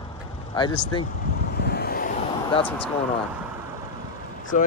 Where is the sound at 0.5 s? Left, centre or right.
Centre.